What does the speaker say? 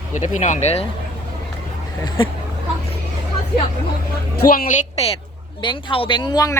เดี๋ยวเด้อพี่น้องเด้อ พวงเล็กแต่แบงค์เทาแบงค์ม่วงนะ